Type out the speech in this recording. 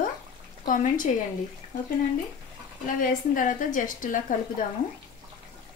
Comment చేయండి, ఓకేనండి. ఇలా వేసిన తర్వాత జస్ట్ ఇలా కలుపుదాము.